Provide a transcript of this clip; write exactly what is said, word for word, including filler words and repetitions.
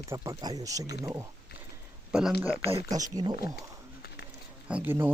Kapag ayos sa Ginoo. Palangga kayo kas Ginoo. Ang Ginoo.